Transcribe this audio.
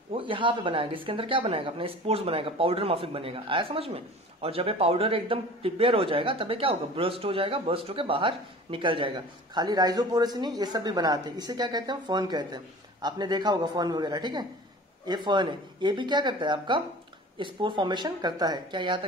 वो यहाँ पे बनाएगा, इसके अंदर क्या बनाएगा, अपने स्पोर्स बनाएगा, पाउडर माफिक बनेगा। आया समझ में? और जब ये पाउडर एकदम प्रिपेयर हो जाएगा तब क्या होगा, बर्स्ट हो जाएगा, बर्स्ट होकर बाहर निकल जाएगा। खाली राइजोफोरस नहीं, ये सब भी बनाते हैं। इसे क्या कहते हैं, फर्न कहते हैं। आपने देखा होगा फर्न वगैरह, ठीक है, ये फर्न है, ये भी क्या करता है, आपका स्पोर फॉर्मेशन करता है। क्या यहाँ तक?